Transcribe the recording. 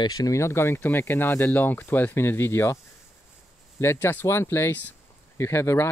We're not going to make another long 12-minute video. Let just one place. You have a